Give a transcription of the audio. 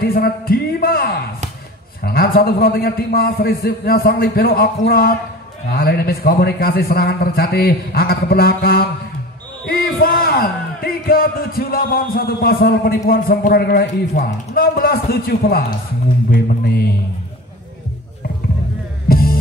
Di sana Dimas. Serangan satu floatingnya Dimas, receive-nya sang libero akurat. Kali ini miskomunikasi serangan terjadi, angkat ke belakang. Ivan 3-7-8-1 pasal penipuan sempurna oleh Ivan. 16-17 ngombe mening.